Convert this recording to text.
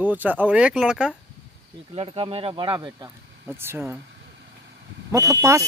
2, 4 और एक लड़का? एक लड़का मेरा बड़ा बेटा है। अच्छा, मतलब 5।